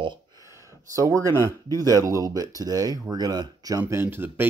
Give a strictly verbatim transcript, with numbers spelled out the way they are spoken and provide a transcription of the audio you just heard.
So we're gonna do that a little bit today. We're gonna jump into the